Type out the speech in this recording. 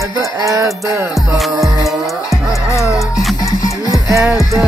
Ever, ever, ever.